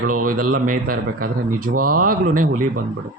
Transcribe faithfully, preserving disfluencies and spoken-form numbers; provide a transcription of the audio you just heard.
ಇದೆಲ್ಲ ಮೇಯ್ತಾ ಇರಬೇಕಾದ್ರೆ ನಿಜವಾಗ್ಲೂ ಹುಲಿ ಬಂದ್ಬಿಡುತ್ತೆ.